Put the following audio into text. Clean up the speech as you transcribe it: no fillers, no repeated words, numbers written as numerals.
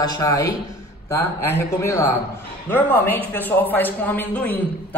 Achar aí, tá? É recomendado. Normalmente o pessoal faz com amendoim, tá?